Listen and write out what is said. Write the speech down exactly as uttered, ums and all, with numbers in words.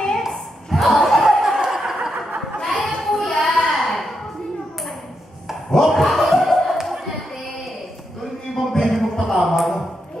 Oh. Kaya po yan. Hop! Kaya po natin. Doon yung ibang baby magpatama, no?